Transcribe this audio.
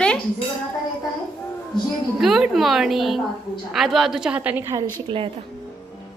Good morning. आदू आदूच्या हाताने खायला शिकलाय आता.